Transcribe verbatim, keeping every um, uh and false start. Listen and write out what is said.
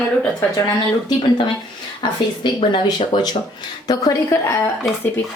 લોટ અથવા ચણાના લોટથી પણ તમે આ ફેસ પેક બનાવી શકો છો. તો ખરેખર આ રેસીપી.